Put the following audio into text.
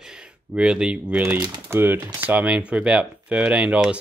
Really, really good. So I mean, for about $13.